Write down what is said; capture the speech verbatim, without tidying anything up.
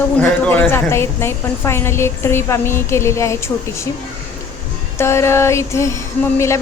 उन्हात वगैरे जाता येत नाही, पण फायनली एक ट्रिप आम्ही केलेली आहे छोटीशी. तर अ, इथे मम्मीला.